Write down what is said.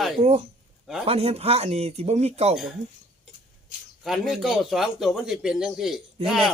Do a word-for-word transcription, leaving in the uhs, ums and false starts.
ปู ฮะ ฟันเห็นพระนี่สิบ่มีเก่าบ่ คันมีเก้าสองตัวมันสิเป็นจังซี่ ยังไง